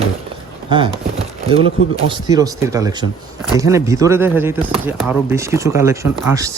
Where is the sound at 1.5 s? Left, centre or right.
Centre.